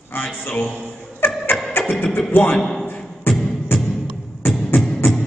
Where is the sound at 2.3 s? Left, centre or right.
Left.